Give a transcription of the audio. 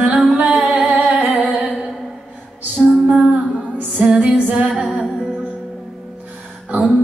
La mer, je marche des heures.